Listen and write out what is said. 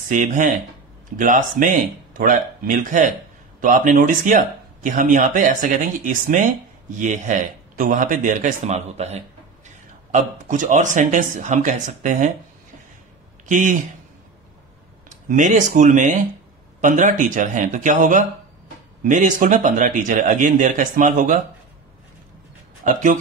सेब हैं, ग्लास में थोड़ा मिल्क है। तो आपने नोटिस किया कि हम यहां पे ऐसा कहते हैं कि इसमें ये है, तो वहां पे देयर का इस्तेमाल होता है। अब कुछ और सेंटेंस हम कह सकते हैं कि मेरे स्कूल में 15 टीचर हैं, तो क्या होगा? मेरे स्कूल में 15 टीचर है, अगेन there का इस्तेमाल होगा। अब क्योंकि